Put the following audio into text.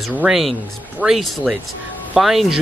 Rings, bracelets, fine jewelry.